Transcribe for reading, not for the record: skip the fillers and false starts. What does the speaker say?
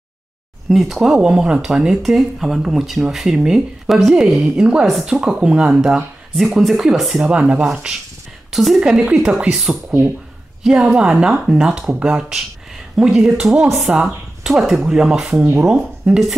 Nitwa Uwamahoro Antoinette, nkaba ndi umukinnyi wa filime. Babyeyi, indwara zituruka ku mwanda zikunze kwibasira abana bacu. Tuzirikane kwita ku isuku y'abana natwe ubwacu mu gihe tubonsa, tubategurira amafunguro ndetse.